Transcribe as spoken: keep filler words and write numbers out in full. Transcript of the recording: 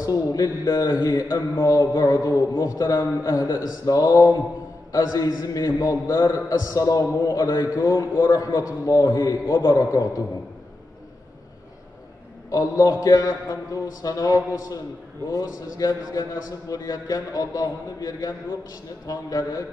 Rasulillahi amma ba'du. Muhtaram ahli islom, aziz mehmonlar, assalomu alaykum va rahmatullohi va barakatuhu. Allohga hamdu sano bo'lsin. Bu sizga bizga nasib bo'layotgan Allohning bergan bu qishni tonglari.